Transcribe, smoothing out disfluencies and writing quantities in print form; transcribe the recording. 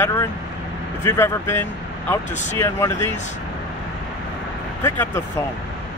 Veteran, if you've ever been out to sea on one of these, pick up the phone.